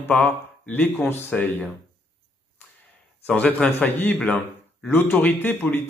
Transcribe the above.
Pas les conseils. Sans être infaillible, l'autorité politique.